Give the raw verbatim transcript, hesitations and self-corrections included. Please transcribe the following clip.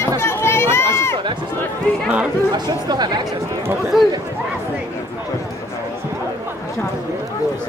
I should still have access to it. Huh? I should still have access to it. Okay. I'm trying to get this boy.